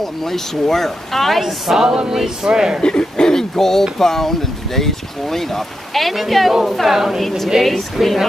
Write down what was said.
Solemnly swear. I solemnly swear. Any gold found in today's cleanup. Any gold found in today's cleanup.